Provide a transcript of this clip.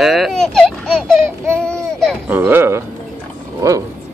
Whoa. Whoa.